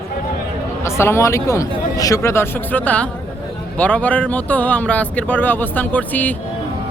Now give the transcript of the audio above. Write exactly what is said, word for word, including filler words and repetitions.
আসসালামু আলাইকুম সুপ্রিয় দর্শক শ্রোতা, বরাবরের মতো আমরা আজকের পর্বে অবস্থান করছি।